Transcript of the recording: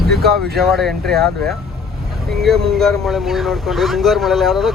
ಇದಕ್ಕ ವಿಜಯವಾಡ ಎಂಟ್ರಿ ಆದ್ವಿ. ಹಿಂಗೆ ಮುಂಗಾರು ಮಳೆ ಮೂವಿ ನೋಡ್ಕೊಂಡು, ಮುಂಗಾರು ಮಳೆಯಲ್ಲಿ ಯಾವ್ದಾದ್ರು.